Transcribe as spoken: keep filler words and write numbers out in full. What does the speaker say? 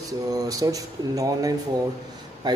Uh, search in online for.